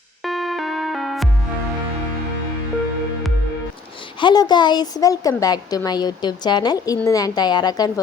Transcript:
Hello guys, welcome back to my YouTube channel. ഇന്ന് ഞാൻ തയ്യാറാക്കാൻ